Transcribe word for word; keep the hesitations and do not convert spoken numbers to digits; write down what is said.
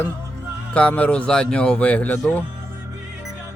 Камеру заднього вигляду.